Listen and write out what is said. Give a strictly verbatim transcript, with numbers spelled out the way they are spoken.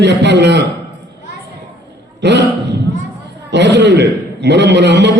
చెప్పాలనా? ఆ? అవసరం లేదు. మనం మన అమ్మ.